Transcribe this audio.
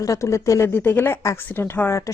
তুলে তেলে দিতে গেলে অ্যাক্সিডেন্ট হওয়ার একটা।